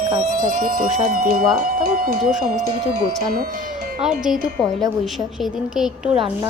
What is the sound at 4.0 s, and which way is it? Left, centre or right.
A woman's voice, centre.